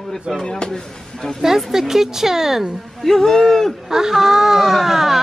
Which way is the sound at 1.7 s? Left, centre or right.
Centre.